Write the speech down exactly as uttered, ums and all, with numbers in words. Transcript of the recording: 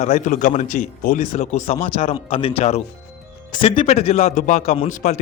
రైతులు గమనించి పోలీసులకు సమాచారం అందించారు. సిద్దిపేట జిల్లా దుబ్బాక మున్సిపాలిటీ.